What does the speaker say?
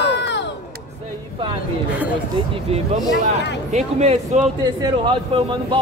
Isso aí, família. Gostei de ver. Vamos lá. Quem começou o terceiro round foi o Mano.